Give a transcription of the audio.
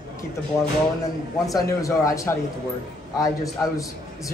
Keep the blood low, and then once I knew it was over, I just had to get to work. I was.